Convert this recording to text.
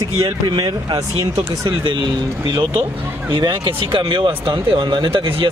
Que ya el primer asiento, que es el del piloto, y vean que sí cambió bastante, banda, neta que sí ya.